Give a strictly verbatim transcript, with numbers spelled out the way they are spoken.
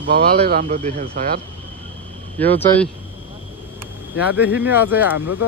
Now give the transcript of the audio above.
बवालै राम्रो देखेको छ यार। यो चाहिँ यहाँदेखि नै अझै हाम्रो त।